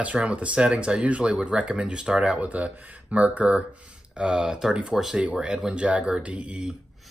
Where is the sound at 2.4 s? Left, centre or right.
Right.